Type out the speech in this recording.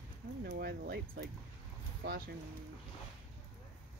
I don't know why the light's like flashing.